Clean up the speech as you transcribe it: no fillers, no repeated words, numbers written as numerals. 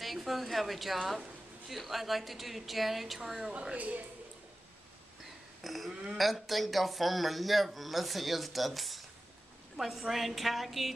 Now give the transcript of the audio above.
Thankful to have a job. I'd like to do janitorial work. I thank God for my never missing his death. My friend Khaki.